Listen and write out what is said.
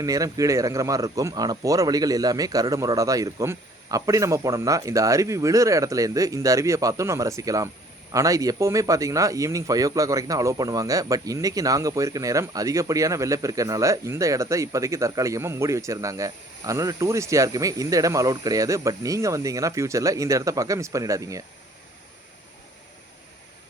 நேரம் கீழே இறங்குற மாதிரி இருக்கும். ஆனால் போகிற வழிகள் எல்லாமே கரடு முரடாக தான் இருக்கும். அப்படி நம்ம போனோம்னா இந்த அருவி விழுற இடத்துலேருந்து இந்த அருவியை பார்த்தும் நம்ம ரசிக்கலாம். ஆனால் இது எப்போவுமே பார்த்தீங்கன்னா ஈவினிங் 5 o'clock வரைக்கும் தான் அலோவ் பண்ணுவாங்க. பட் இன்னைக்கு நாங்கள் போயிருக்க நேரம் அதிகப்படியான வெள்ளப்பெருக்கனால இந்த இடத்த இப்போதைக்கு தற்காலிகமாக மூடி வச்சிருந்தாங்க. அதனால டூரிஸ்ட் யாருக்குமே இந்த இடம் அலோட் கிடையாது. பட் நீங்கள் வந்தீங்கன்னா ஃபியூச்சரில் இந்த இடத்த பார்க்க மிஸ் பண்ணிடாதீங்க.